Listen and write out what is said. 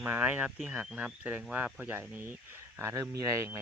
ไม้นะครับที่หักนะครับ แสดงว่าพ่อใหญ่นี้เริ่มมีแรง